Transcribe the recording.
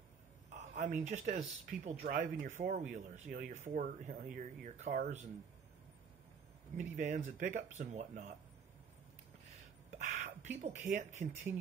I mean, just as people drive in your four-wheelers, you know, your cars and minivans and pickups and whatnot, people can't continue.